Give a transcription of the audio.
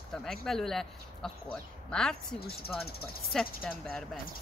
Meg belőle, akkor márciusban vagy szeptemberben.